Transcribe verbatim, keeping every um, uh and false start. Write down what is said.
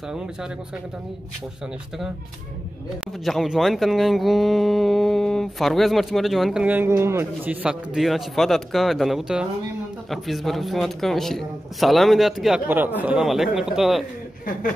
हूँ बेचारे को सकता नहीं पोस्टा निश्तगा जहाँ ज्वाइन करने गए परवेज मर्ची मारे ज्वाइन करने गए मर्ची सक देर अच्छी फदात का दनबुता हफीज बलूच का सलाम देत के अकबर सलाम अलैकुम पता।